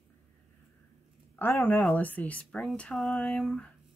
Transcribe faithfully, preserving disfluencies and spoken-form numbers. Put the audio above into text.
I don't know. Let's see. Springtime.